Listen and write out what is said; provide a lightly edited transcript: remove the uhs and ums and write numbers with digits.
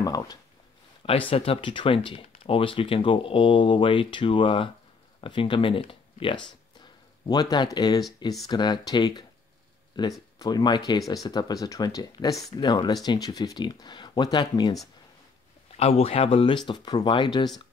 I set up to 20. Obviously you can go all the way to I think a minute. Yes. What that is, it's gonna take, for in my case, I set up as a 20. Let's change to 15. What that means, I will have a list of providers.